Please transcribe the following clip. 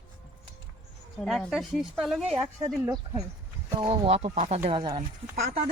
একটা শীষ পালংয়ে একসাথে লোক খাবে। তো ও অত পাতা দেওয়া যাবে না। পাতা।